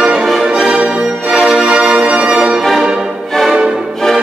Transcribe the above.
(no speech)